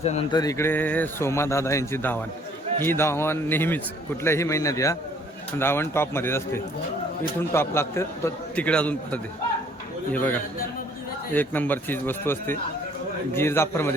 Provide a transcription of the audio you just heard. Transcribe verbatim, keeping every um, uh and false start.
त्याच्यानंतर इकडे सोमा दादा यांची दावण. ही दावण नेहमीच कुठल्याही महिन्यात या दावण टॉपमध्येच असते. इथून टॉप लागते तर तिकडे अजून परत आहे. हे बघा, एक नंबरची वस्तू असते गीर जाफरमध्ये.